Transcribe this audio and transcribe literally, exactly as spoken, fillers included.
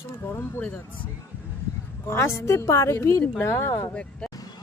গরম পড়ে যাচ্ছে, আসতে পারবি না। খুব একটা।